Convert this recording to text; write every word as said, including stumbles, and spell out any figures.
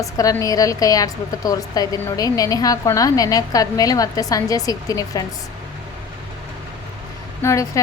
ಅದಕ್ಕೋಸ್ಕರ ನೀರಲ್ಲಿ ಕೈ ಆಡಿಸ್ಬಿಟ್ಟು ತೋರಿಸ್ತಾ ಇದ್ದೀನಿ ನೋಡಿ. ನೆನೆ ಹಾಕೋಣ. ನೆನೆ ಹಾಕಾದ್ಮೇಲೆ ಮತ್ತೆ ಸಂಜೆ ಸಿಗ್ತೀನಿ ಫ್ರೆಂಡ್ಸ್. ನೋಡಿ ಫ್ರೆಂಡ್ಸ್.